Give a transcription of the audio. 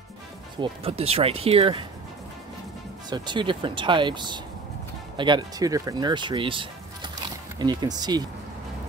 So we'll put this right here. So two different types. I got it two different nurseries, and you can see.